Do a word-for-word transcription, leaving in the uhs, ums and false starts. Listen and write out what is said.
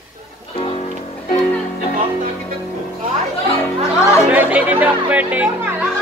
Birthday ni Doc, birthday.